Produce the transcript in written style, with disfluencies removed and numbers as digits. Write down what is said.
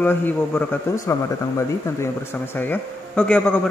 Warahmatullahi wabarakatuh. Selamat datang kembali tentunya bersama saya. Oke, apa kabar?